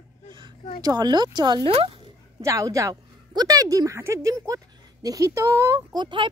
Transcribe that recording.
চলো চলো, যাও যাও। কোথায় ডিম? হাঁসের ডিম কোথায় দেখি তো, কোথায়?